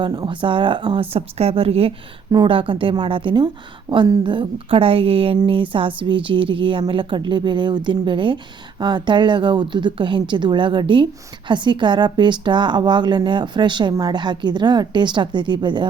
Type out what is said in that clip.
ಹೊಸ ಸಬ್ಸ್ಕ್ರೈಬರ್ಗೆ ನೋಡಾಕಂತೆ ಮಾಡತ್ತೀನಿ. ಒಂದು ಕಡಾಯಿಗೆ ಎಣ್ಣೆ, ಸಾಸ್ವೆ, ಜೀರಿಗೆ, ಆಮೇಲೆ ಕಡಲೆಬೇಳೆ, ಉದ್ದಿನಬೇಳೆ, ತೆಳ್ಳಗೆ ಉದ್ದುದಕ್ಕೆ ಹೆಂಚಿದ ಉಳ್ಳಾಗಡ್ಡಿ, ಹಸಿ ಖಾರ ಪೇಸ್ಟ ಅವಾಗ್ಲೇ ಫ್ರೆಶ್ ಆಗಿ ಮಾಡಿ ಹಾಕಿದ್ರೆ ಟೇಸ್ಟ್ ಆಗ್ತೈತಿ.